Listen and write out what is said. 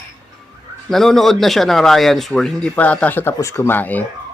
Nanonood na siya ng Ryan's World, hindi pa ata siya tapos kumain.